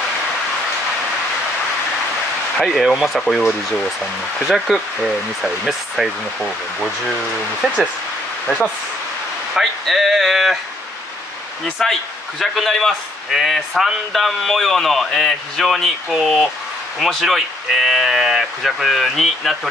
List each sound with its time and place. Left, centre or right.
2.5 s a man's voice: centre
7.6 s speech: centre
9.6 s a man's voice: centre
11.8 s a man's voice: centre